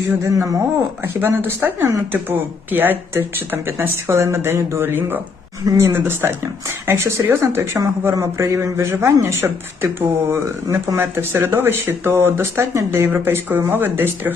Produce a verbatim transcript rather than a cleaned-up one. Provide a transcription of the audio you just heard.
Годин на мову, а хіба недостатньо, ну, типу, п'ять чи там п'ятнадцять хвилин на день у Duolingo? Ні, недостатньо. А якщо серйозно, то якщо ми говоримо про рівень виживання, щоб, типу, не померти в середовищі, то достатньо для європейської мови десь.